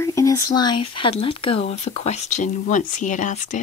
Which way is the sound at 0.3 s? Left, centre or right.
Left.